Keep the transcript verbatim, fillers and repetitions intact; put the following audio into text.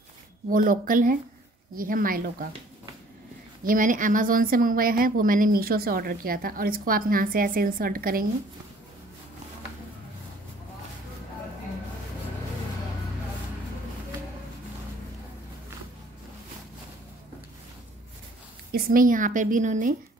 वो लोकल है, ये है माइलो का। ये मैंने अमेज़ोन से मंगवाया है, वो मैंने मीशो से ऑर्डर किया था। और इसको आप यहाँ से ऐसे इंसर्ट करेंगे। इसमें यहाँ पर भी इन्होंने।